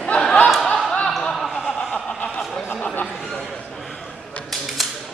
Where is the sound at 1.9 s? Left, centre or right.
Centre.